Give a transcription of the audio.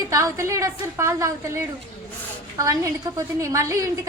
తాగుతలేడు, అసలు పాలు తాగుతలేడు. అవన్నీ ఎండుకపోతున్నాయి. మళ్ళీ ఇంటికి.